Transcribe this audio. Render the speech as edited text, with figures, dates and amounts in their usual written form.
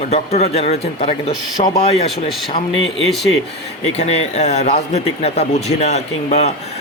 ডক্টররা যারা রয়েছেন তারা কিন্তু সবাই আসলে সামনে এসে এখানে রাজনৈতিক নেতা বুঝি না কিংবা